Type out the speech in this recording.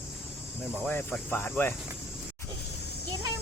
มันบอกว่าฝาดฝาดๆเว้ย กินให้